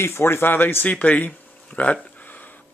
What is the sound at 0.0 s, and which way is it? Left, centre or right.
Speech, left.